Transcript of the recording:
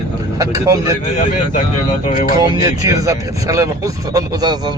A koło mnie, Ja wiem, takie no trochę koło mnie tir zapieprza lewą stroną, zaraz.